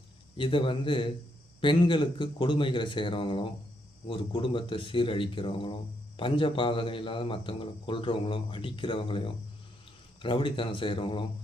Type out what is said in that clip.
இதை வந்து பெண்களுக்கு கொடுமைகளை செய்கிறவங்களும், ஒரு குடும்பத்தை சீரழிக்கிறவங்களும், பஞ்ச பாதகம் இல்லாத மற்றவங்களை கொல்றவங்களும், அடிக்கிறவங்களையும், ரவுடித்தனம் செய்கிறவங்களும்.